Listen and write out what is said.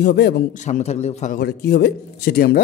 হবে এবং সামনে থাকলে ফাঁকা ঘরে কী হবে সেটি আমরা।